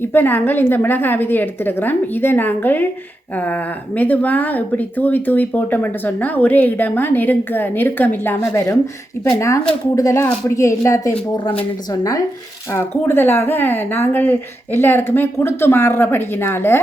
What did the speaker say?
இப்போ நாங்கள் இந்த மிளகாய் விதை எடுத்துருக்கிறோம். இதை நாங்கள் மெதுவாக இப்படி தூவி தூவி போட்டோம் என்று சொன்னால் ஒரே இடமாக நெருக்கம் இல்லாமல் வரும். இப்போ நாங்கள் கூடுதலாக அப்படியே எல்லாத்தையும் போடுறோம் என்று சொன்னால் கூடுதலாக நாங்கள் எல்லாருக்குமே கொடுத்து மாறுறபடியினால.